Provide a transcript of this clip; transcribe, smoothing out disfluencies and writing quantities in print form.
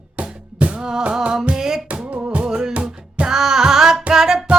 দমে করলু টাকার।